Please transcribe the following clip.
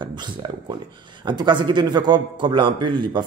Kat boul sa yo ou konnen. Antouka, se kite nou fè kòb, kòb la anpil, li pa.